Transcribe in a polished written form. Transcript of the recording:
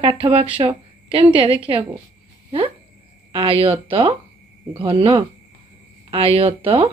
କାଠ ବାକ୍ସ କେମିତିଆ ଦେଖିବାକୁ? ଆୟତ ଘନ, ଆୟତ।